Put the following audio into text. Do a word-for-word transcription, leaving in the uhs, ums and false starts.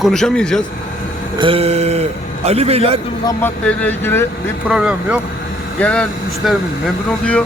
Konuşamayacağız. Ee, Ali Beyler Yaptığımız ham maddeyle ilgili bir problem yok. Gelen müşterimiz memnun oluyor.